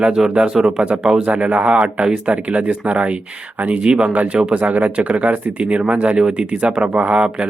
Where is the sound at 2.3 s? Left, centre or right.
Right.